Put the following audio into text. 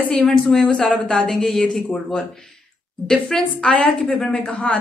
ऐसे इवेंट्स हुए हैं वो सारा बता देंगे। ये थी cold war. Difference आईआर के पेपर में कहाँ?